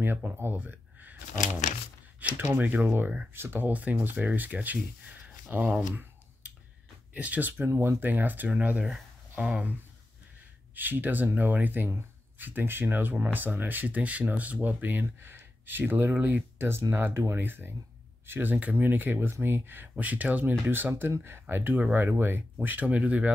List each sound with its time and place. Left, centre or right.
0.0 s speech: right
2.6 s speech: right
3.3 s speech: right
3.6 s speech: right
7.2 s speech: right
7.6 s speech: right